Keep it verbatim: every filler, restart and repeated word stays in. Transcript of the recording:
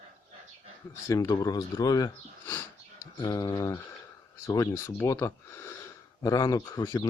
Всім доброго здоров'я. Е, Сьогодні субота, ранок, вихідний.